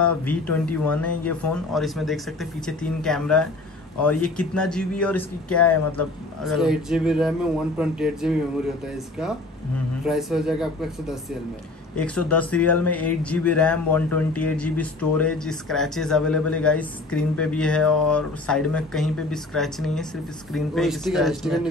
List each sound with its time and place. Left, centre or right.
0.0 s speech: centre
10.0 s speech: centre